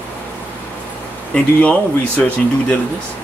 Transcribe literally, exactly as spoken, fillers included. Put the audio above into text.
And do your own research and due diligence.